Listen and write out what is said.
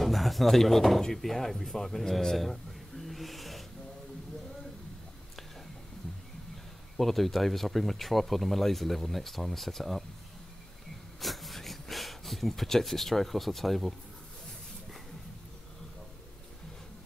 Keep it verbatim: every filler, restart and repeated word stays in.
No, no, you wouldn't. You'd be out every five minutes on a Yeah. cigarette. What I'll do, Dave, is I'll bring my tripod and my laser level next time and set it up. We can project it straight across the table.